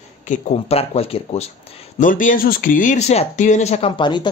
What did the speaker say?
que comprar cualquier cosa. No olviden suscribirse, activen esa campanita.